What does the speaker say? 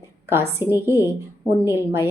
காசினியே உன்னில்.